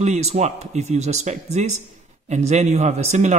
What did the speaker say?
Swap if you suspect this, and then you have a similar.